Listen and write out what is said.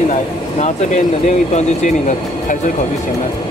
来，然后这边的另一端就接你的排水口就行了。